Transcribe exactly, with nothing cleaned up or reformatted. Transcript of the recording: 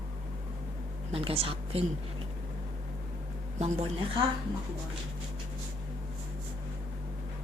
มันกระชับขึ้น มองบนนะคะ มองบน